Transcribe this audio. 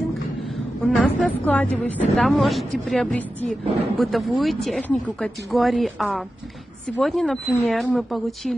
У нас на складе вы всегда можете приобрести бытовую технику категории А. Сегодня, например, мы получили